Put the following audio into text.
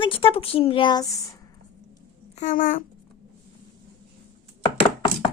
Kitap okuyayım biraz. Tamam.